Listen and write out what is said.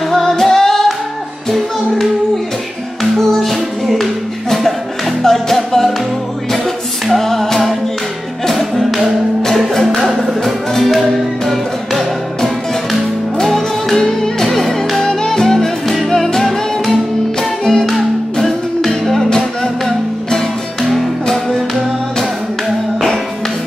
Ты воруешь лошадей, а я ворую сани.